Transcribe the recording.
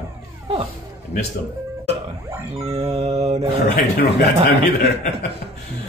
Oh. I missed him. No, no. All right, didn't roll that time either.